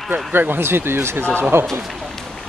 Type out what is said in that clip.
Greg wants me to use his as well.